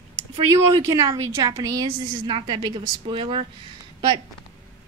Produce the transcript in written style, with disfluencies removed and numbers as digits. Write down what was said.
For you all who cannot read Japanese, this is not that big of a spoiler, but